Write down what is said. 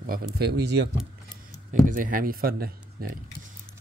Và phần phễu đi riêng. Đây, cái dây 20 phân đây. Đấy.